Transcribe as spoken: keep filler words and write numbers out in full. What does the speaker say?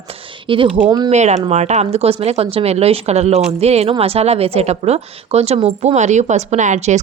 ఇది home made అనమాట, అందుకోసమనే కొంచెం ఎల్లోయిష్ కలర్లో ఉంది. నేను మసాలా వేసేటప్పుడు కొంచెం ఉప్పు మరియు పసుపును యాడ్ చేసుకున్నాను.